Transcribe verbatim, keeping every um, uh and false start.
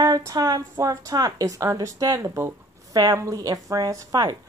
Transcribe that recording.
Third time, fourth time, it's understandable. Family and friends fight.